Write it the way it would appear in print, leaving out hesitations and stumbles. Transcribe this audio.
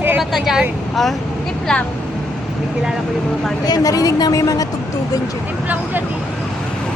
Kumanta dyan. Ah, Tip lang. May kilala ko yung mga banda. Ayan, narinig na may mga tugtugan dyan. Tip lang dyan eh.